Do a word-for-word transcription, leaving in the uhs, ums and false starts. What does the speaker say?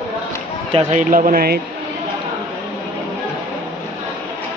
त्या साईडला पण आहेत.